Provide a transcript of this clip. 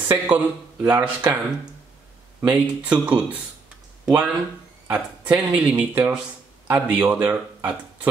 Second large can, make two cuts, one at 10 millimeters and the other at